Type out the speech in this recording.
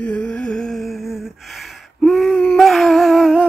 まあ。